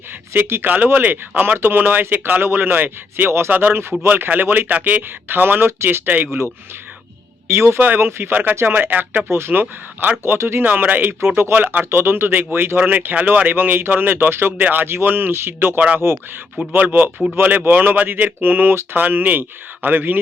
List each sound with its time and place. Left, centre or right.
0.3 s speech: right
3.5 s speech: right
7.4 s speech: right
10.7 s speech: right
11.9 s speech: right